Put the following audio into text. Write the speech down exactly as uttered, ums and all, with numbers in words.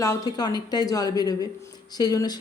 লাউ থেকে অনেকটাই জল বেরোবে, সেই জন্য।